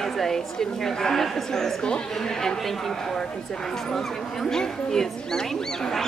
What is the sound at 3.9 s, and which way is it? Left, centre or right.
Speech, centre.